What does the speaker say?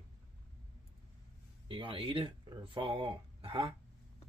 You gonna eat it or fall off? Huh?